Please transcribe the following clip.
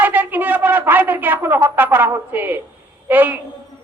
ভাইদেরকে, নিরপরাধ ভাইদেরকে এখনো হত্যা করা হচ্ছে। এই।